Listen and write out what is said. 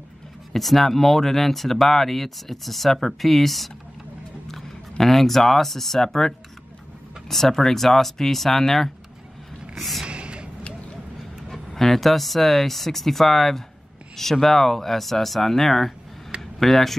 It's not molded into the body. It's a separate piece. And the exhaust is separate. Separate exhaust piece on there. And it does say 65 Chevelle SS on there, but it actually